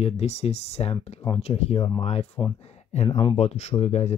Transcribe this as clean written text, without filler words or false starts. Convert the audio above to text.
This is SAMP Launcher here on my iPhone, and I'm about to show you guys a